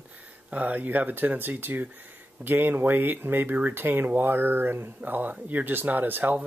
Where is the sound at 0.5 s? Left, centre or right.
Right.